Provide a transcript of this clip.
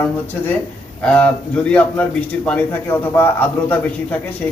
হচ্ছে যে যদি আপনার বৃষ্টির পানি থাকে অথবা আর্দ্রতা বেশি থাকে, সেই